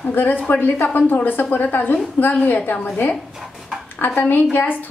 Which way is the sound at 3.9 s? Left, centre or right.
Left.